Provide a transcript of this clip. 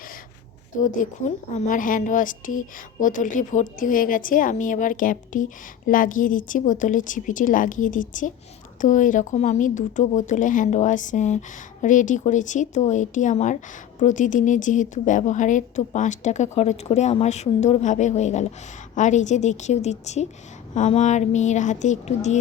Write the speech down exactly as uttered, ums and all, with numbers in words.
তো দেখুন, আমার হ্যান্ড ওয়াশটি বোতলটি ভর্তি হয়ে গেছে। আমি এবার ক্যাপটি লাগিয়ে দিচ্ছি, বোতলের ছিপিটি লাগিয়ে দিচ্ছি। তো এরকম আমি দুটো বোতলে hand wash ready করেছি। তো এটি আমার প্রতিদিনের যেহেতু ব্যবহারের, তো পাঁচ টাকা খরচ করে আমার সুন্দরভাবে হয়ে গেল। আর এই যে দেখিয়েও দিচ্ছি, আমার মেয়ের হাতে একটু দিয়ে।